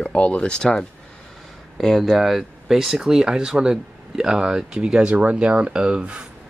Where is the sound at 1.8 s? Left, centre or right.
Centre.